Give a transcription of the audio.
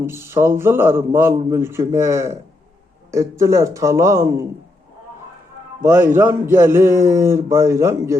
Saldılar mal mülküme, ettiler talan. Bayram gelir, bayram geçer.